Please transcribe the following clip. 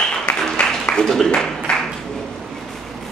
Muito obrigado.